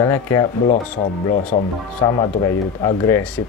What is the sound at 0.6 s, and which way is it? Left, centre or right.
Speech, left.